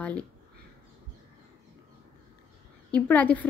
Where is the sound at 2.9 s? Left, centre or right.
Centre.